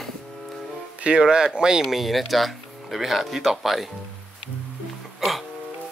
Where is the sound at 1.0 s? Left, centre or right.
Right.